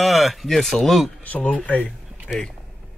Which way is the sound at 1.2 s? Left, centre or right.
Left.